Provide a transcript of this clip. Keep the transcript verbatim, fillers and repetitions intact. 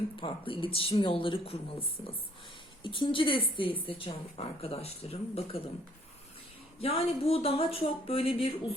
Farklı iletişim yolları kurmalısınız. İkinci desteği seçen arkadaşlarım, bakalım. Yani bu daha çok böyle bir